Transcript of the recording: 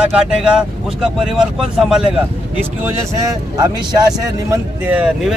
काटेगा, उसका परिवार कौन संभालेगा? इसकी वजह से अमित शाह से निवेदन।